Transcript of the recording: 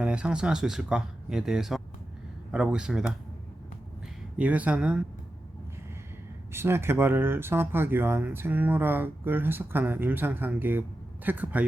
상승할 수 있을까에 대해서 알아보겠습니다. 이 회사는 신약 개발을 산업화하기 위한 생물학을 해석하는 임상 단계 tech.